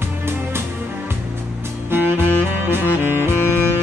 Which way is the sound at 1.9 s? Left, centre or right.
Right.